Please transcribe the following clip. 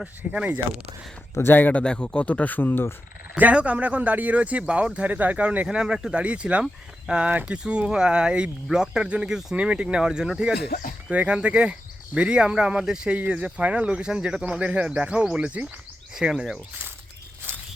সেখানেই যাব। তো জায়গাটা দেখো কতটা সুন্দর। যাই হোক, আমরা এখন দাঁড়িয়ে রয়েছি বাওর ধারে, তার কারণ এখানে আমরা একটু দাঁড়িয়েছিলাম কিছু এই ব্লগটার জন্য কিছু সিনেমেটিক নেওয়ার জন্য, ঠিক আছে। তো এখান থেকে বেরিয়ে আমরা আমাদের সেই যে ফাইনাল লোকেশান যেটা তোমাদের দেখাবো বলেছি সেখানে যাব।